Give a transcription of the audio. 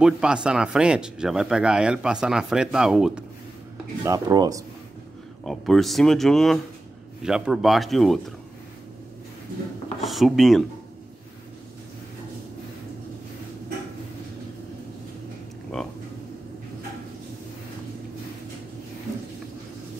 De passar na frente, já vai pegar ela e passar na frente da outra, da próxima. Ó, por cima de uma, já por baixo de outra. Subindo. Ó.